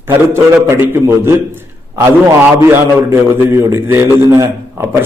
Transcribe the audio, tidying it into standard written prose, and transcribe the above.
கருத்தோட படிக்கும்போது, அதுவும் ஆவியானவருடைய உதவியோடு, இதை எழுதின.